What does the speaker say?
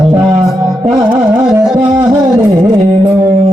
કરતા રે.